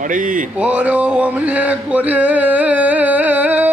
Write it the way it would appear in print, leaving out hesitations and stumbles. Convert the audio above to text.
પોરો અમને કોરે.